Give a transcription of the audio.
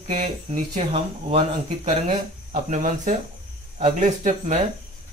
के नीचे हम 1 अंकित करेंगे अपने मन से। अगले स्टेप में।